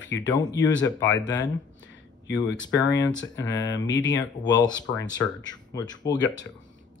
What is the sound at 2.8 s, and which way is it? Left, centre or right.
Speech, left.